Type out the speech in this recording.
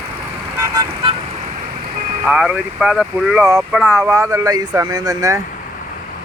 ആറുവരിപ്പാത full open ആവാതുള്ള ഈ സമയം തന്നെ.